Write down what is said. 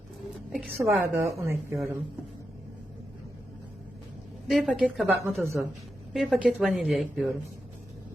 2 su bardağı un ekliyorum. 1 paket kabartma tozu, 1 paket vanilya ekliyorum.